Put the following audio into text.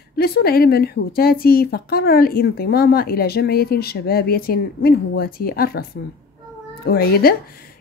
لصنع المنحوتات، فقرر الانضمام إلى جمعية شبابية من هواة الرسم. أعيد.